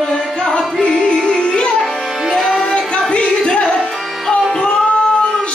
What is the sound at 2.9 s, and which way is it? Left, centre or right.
Music, left.